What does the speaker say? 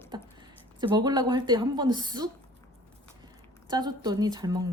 딱 이제 먹으려고 할 때 한 번 쑥 짜줬더니 잘 먹네.